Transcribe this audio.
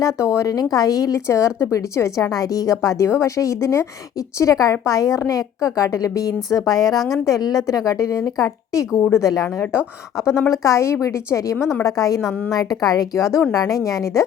തോരനും കയ്യിൽ ചേർത്ത് പിടിച്ച് വെച്ചാണ് അരിയുക പതിവ്. പക്ഷേ ഇതിന് ഇച്ചിരി പയറിനെയൊക്കെ കാട്ടിൽ, ബീൻസ്, പയർ അങ്ങനത്തെ എല്ലാത്തിനെക്കാട്ടിലും ഇതിന് കട്ടി കൂടുതലാണ് കേട്ടോ. അപ്പോൾ നമ്മൾ കൈ പിടിച്ചരിയുമ്പോൾ നമ്മുടെ കൈ നന്നായിട്ട് കഴയ്ക്കും. അതുകൊണ്ടാണ് ഞാനിത്.